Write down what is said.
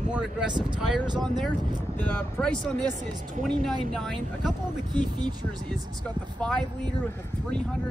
More aggressive tires on there. The price on this is $29,900. A couple of the key features is it's got the 5 liter with a 300.